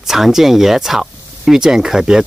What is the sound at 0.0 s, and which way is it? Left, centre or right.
Speech, centre.